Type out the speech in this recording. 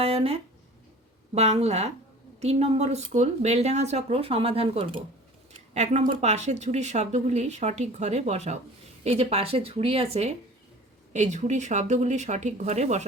মূল্যায়নের বাংলা 3 নম্বর স্কুল বেলডাঙ্গা চক্র সমাধান করব। 1 নম্বর, পাশের ঝুড়ির শব্দগুলি সঠিক ঘরে বসাও। এই যে পাশে ঝুড়ি আছে, এই ঝুড়ির শব্দগুলি সঠিক ঘরে বসা।